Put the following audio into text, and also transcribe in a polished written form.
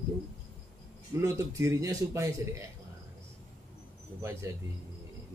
Itu menutup dirinya supaya jadi ikhlas, supaya jadi.